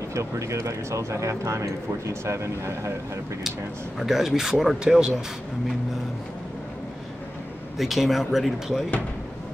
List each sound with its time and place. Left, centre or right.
0.1 s speech: right
4.0 s speech: centre
7.7 s speech: centre